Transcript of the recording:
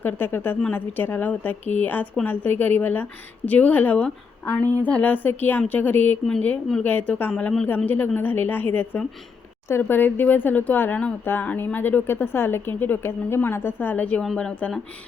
करता करताच मनात विचार आला होता की आज कोणाला तरी गरिबाला जेवू घालावं. आणि झालं असं की आमच्या घरी एक म्हणजे मुलगा येतो कामाला, मुलगा म्हणजे लग्न झालेलं आहे त्याचं. तर बरेच दिवस झालं तो आला नव्हता आणि माझ्या डोक्यात असं आलं की म्हणजे डोक्यात म्हणजे मनात असं आलं जेवण बनवताना.